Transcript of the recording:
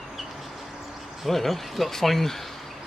Well, you've got to find.